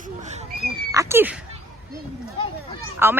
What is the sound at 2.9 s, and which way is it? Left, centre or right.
Speech, centre.